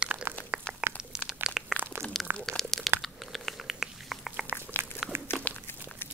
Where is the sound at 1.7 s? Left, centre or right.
Right.